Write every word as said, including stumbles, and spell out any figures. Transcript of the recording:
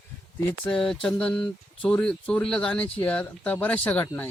तेच चंदन चोरी चोरीला जाण्याची आता बऱ्याचशा घटना आहे.